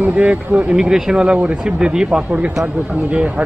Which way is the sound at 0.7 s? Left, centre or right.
Centre.